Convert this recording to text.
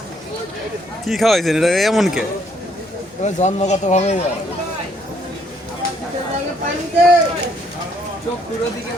কি খাওয়াইছেন এটা এমন কে? জন্মগতভাবে।